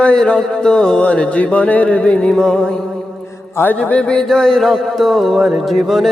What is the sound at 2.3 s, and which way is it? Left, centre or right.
Music, centre.